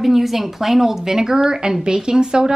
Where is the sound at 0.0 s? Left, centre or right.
Centre.